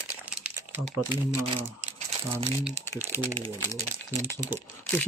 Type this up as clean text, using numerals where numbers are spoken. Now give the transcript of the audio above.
4, 5, 6, 7, 8, 9, 10.